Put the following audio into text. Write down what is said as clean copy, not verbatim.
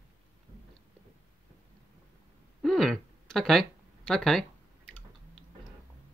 Okay. Okay.